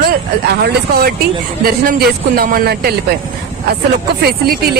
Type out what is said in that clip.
Holidays కాబట్టి దర్శనం చేసుకుందాం అన్నట్టు వెళ్ళిపోయాం. అసలు ఒక్క ఫెసిలిటీ.